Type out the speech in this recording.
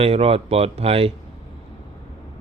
ให้รอดปลอดภัย